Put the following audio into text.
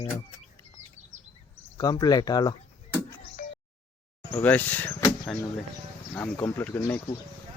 Complete, હાલો. તો guys, finally આમ complete કરી નાખ્યું.